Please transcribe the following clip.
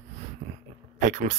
Pick 'em.